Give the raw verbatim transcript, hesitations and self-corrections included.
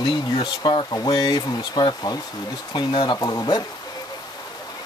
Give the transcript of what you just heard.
Lead your spark away from your spark plug, so we just clean that up a little bit.